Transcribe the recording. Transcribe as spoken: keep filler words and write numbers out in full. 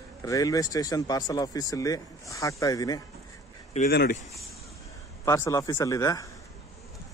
Railway station parcel ಆಫೀಸಲ್ಲಿ ಹಾಕ್ತಾ ಇದ್ದೀನಿ. ಇಲ್ಲಿದೆ ನೋಡಿ, ಪಾರ್ಸಲ್ ಆಫೀಸಲ್ಲಿದೆ.